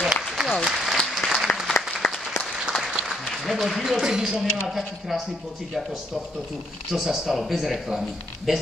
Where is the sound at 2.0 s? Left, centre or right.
Left.